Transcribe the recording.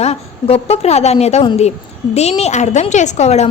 గొప్ప ప్రాధాన్యత ఉంది. దీన్ని అర్థం చేసుకోవడం.